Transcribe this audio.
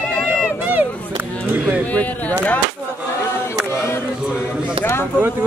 Niko kwetu.